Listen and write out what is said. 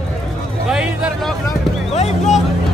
भाई इधर।